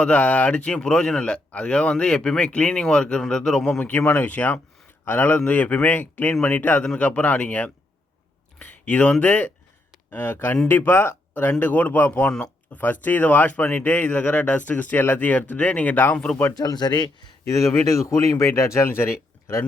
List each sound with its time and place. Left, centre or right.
0.0 s speech: left
3.7 s speech: left
4.3 s speech: left
8.5 s a sound: left
9.2 s speech: left
10.1 s speech: left
11.6 s speech: left
16.1 s speech: centre
17.4 s speech: left